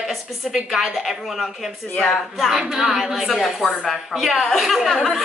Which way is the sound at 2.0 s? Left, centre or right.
Centre.